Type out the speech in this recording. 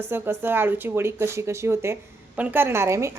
कसं कसं आळूची वडी कशी कशी होते, पण करणार आहे मी.